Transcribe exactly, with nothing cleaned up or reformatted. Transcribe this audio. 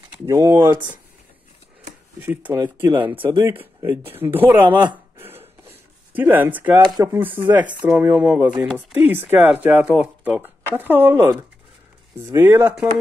nyolc, és itt van egy kilencedik, egy Dorama. kilenc kártya plusz az extra, ami a magazinhoz. tíz kártyát adtak. Hát hallod? Ez véletlenül.